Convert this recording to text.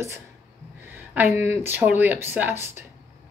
I'm totally obsessed.